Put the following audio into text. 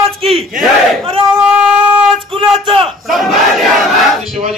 की अरे आवाज कुणाचा? शिवाजी.